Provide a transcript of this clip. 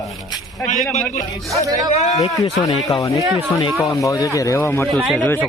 2151, 2151 ભાવ છે. રેવા મરચું છે, જોઈ શકો.